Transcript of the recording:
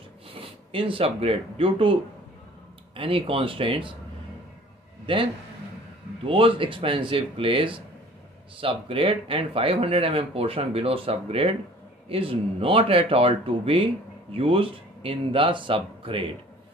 in subgrade due to any constraints, then those expensive clays subgrade and 500 mm portion below subgrade is not at all to be used in the subgrade.